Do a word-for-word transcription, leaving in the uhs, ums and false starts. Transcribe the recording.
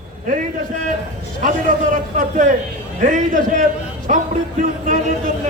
এই দেশের স্বাধীনতা রক্ষার্থে, এই দেশের সমৃদ্ধি উন্নয়নের জন্য।